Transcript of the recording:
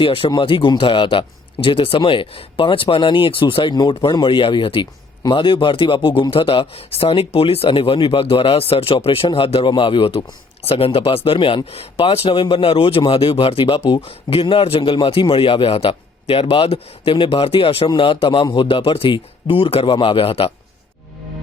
આશ્રમમાંથી ગુમ થયા હતા, જે તે સમયે 5 પાનાની એક સુસાઇડ not પણ મળી આવી હતી. મહાદેવ ભારતી બાપુ ગુમ થતા સ્થાનિક પોલીસ અને વન વિભાગ દ્વારા સર્ચ ઓપરેશન હાથ ધરવામાં આવ્યું હતું. સઘન તપાસ દરમિયાન 5 નવેમ્બરના રોજ મહાદેવ ભારતી બાપુ ગિરનાર જંગલમાંથી મળી આવ્યા હતા. ત્યારબાદ તેમને ભારતી આશ્રમના તમામ હોદ્દા પરથી દૂર કરવામાં આવ્યા હતા.